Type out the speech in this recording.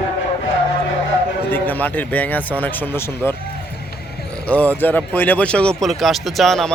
এদিক দিয়ে মাটির ব্যাঙ আছে অনেক সুন্দর সুন্দর। যারা পয়লা বৈশাখ উপলক্ষে আসতে চান।